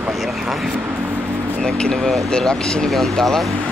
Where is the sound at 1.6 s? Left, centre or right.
Centre.